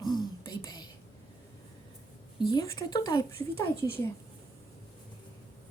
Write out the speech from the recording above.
Baby. Jeszcze tutaj, przywitajcie się.